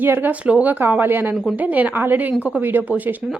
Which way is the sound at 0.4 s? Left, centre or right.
Right.